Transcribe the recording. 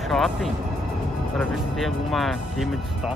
Shopping para ver se tem alguma queima de estoque.